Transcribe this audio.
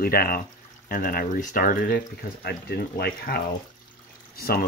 Down, and then I restarted it because I didn't like how some